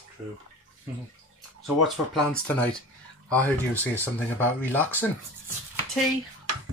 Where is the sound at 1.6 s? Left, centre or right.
Centre.